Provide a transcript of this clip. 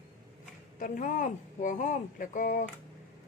ต้นหอม หัวหอม แล้วก็